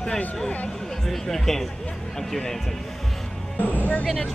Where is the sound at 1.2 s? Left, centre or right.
Centre.